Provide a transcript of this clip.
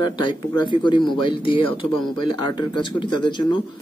Typography করি mobile দিয়ে অথবা মোবাইল আর্টের কাজ করি তাদের জন্য।